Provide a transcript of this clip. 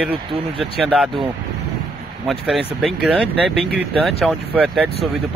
Primeiro turno já tinha dado uma diferença bem grande, né, bem gritante, onde foi até dissolvido.